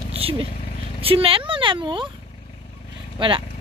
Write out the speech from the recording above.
Tu m'aimes, mon amour? Voilà.